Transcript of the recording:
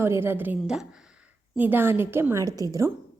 ಇರೋದ್ರಿಂದ ನಿಧಾನಕ್ಕೆ ಮಾಡ್ತಿದ್ರು.